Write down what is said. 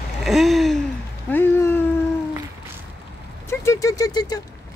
아이고. 쭉쭉쭉쭉쭉쭉.